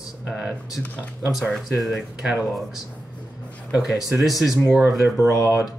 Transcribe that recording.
I'm sorry, to the catalogs. Okay, so this is more of their broad.